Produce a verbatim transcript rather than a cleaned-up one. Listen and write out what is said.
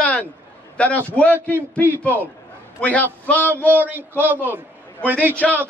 That as working people, we have far more in common with each other.